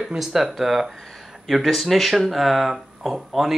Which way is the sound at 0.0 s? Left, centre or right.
Centre.